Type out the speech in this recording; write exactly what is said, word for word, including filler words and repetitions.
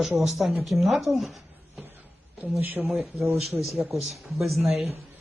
Нашу останню кімнату, тому що ми залишились якось без неї.